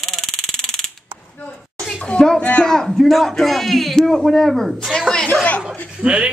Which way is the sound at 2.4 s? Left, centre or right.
Left.